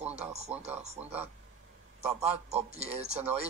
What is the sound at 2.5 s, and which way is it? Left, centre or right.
Speech, centre.